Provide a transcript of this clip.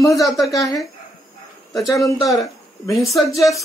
जातक आहे. त्याच्यानंतर भेषज्य.